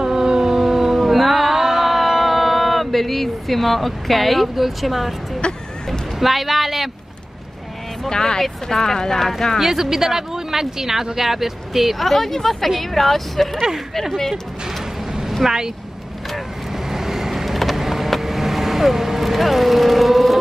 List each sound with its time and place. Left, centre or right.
0.0 s a sound: right
0.9 s music: centre
5.4 s vehicle: left
6.1 s speech: centre
8.1 s speech: left
9.6 s speech: centre
15.4 s speech: centre
16.9 s vehicle: centre